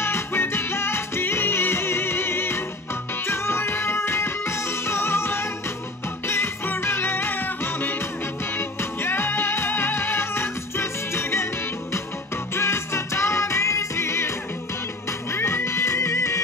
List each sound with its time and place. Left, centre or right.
0.0 s music: left